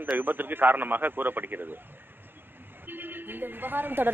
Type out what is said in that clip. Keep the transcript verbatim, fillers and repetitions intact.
இந்த விபத்திற்கு காரணமாக கூறப்படுகிறது. இந்த விவகாரம் தொடர்பாக.